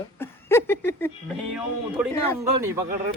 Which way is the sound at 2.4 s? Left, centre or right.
Centre.